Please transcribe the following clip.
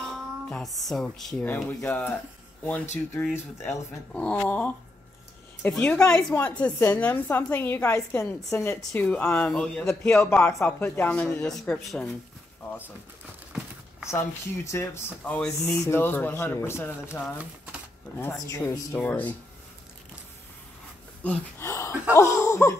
That's so cute. And we got 1, 2, 3s with the elephant. Aw. If you guys want to send them something, you guys can send it to the P.O. Box I'll put down in the description. Awesome. Some Q-tips. Always need those 100% of the time. That's true story. Look. Oh.